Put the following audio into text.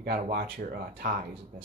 You got to watch your ties in this.